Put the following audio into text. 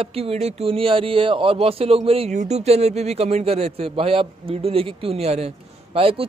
आपकी वीडियो क्यों नहीं आ रही है, और बहुत से लोग मेरे यूट्यूब चैनल पे भी कमेंट कर रहे थे भाई आप वीडियो लेके क्यों नहीं आ रहे हैं। भाई कुछ।